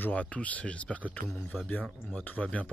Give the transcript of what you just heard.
Bonjour à tous, j'espère que tout le monde va bien. Moi tout va bien.